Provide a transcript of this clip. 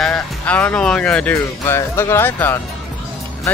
I don't know what I'm gonna do, but look what I found.